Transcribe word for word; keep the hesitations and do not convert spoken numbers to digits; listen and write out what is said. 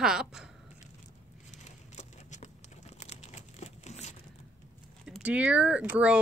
Top. Deer Grove.